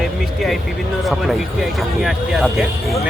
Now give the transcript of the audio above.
মিষ্টি বিভিন্ন রকমের মিষ্টি আইটেম নিয়ে আসছি আজকে।